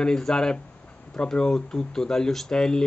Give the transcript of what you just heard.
Organizzare proprio tutto, dagli ostelli.